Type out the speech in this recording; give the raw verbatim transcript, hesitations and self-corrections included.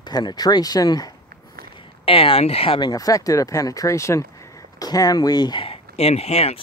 Penetration? And having effected a penetration, can we enhance